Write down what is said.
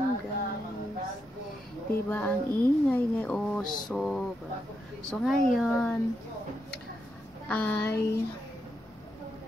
Guys. Diba ang ingay-ingay, oh, sobra. So ngayon ay